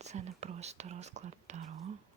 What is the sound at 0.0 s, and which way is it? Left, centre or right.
Speech, right.